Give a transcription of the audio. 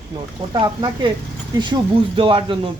ওটা আপনাকে কিছু বুঝ দেওয়ার জন্য।